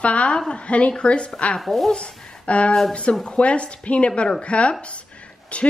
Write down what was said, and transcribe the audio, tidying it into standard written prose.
5 Honeycrisp apples, some Quest peanut butter cups, 2